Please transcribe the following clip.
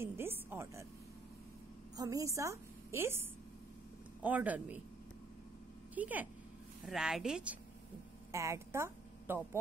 In this order, हमेशा इस order में, ठीक है। Red is at the top.